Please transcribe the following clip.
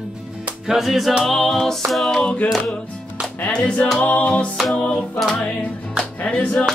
'Cause it's all so good, and it's all so fine, and it's all.